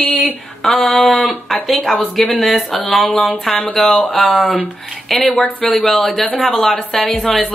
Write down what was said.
I think I was given this a long, long time ago, and it works really well. It doesn't have a lot of settings on it. It's